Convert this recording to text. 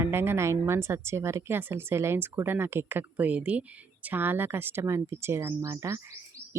అండంగా 9 months వచ్చే వరకు అసలు సెలైన్స్ కూడా నాకు ఎక్కకపోయేది. చాలా కష్టం అనిపించేది అనమాట.